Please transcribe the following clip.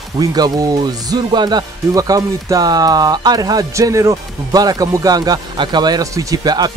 W'ingabo z'u Rwanda, uyu bakaba bamwita RH General Mubaraka Muganga, akaba yarasuye ikipe ya.